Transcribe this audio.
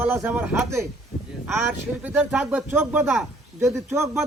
আছে আমার হাতে, আর শিল্পীদের থাকবে চোখ বাঁধা। যদি চোখ বাঁধা।